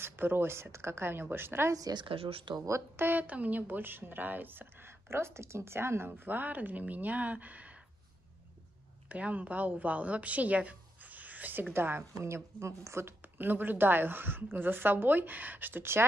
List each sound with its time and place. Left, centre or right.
0.0 s a woman's voice: right
1.7 s a woman's voice: right
3.0 s a woman's voice: right
5.1 s a woman's voice: right
9.1 s a woman's voice: right
12.2 s speech: right
13.2 s a woman's voice: right